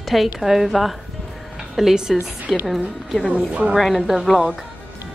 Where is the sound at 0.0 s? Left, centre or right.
Centre.